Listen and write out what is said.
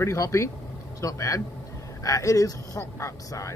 Pretty hoppy. It's not bad. It is hot outside.